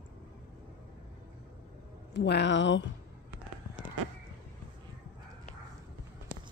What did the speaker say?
Wow.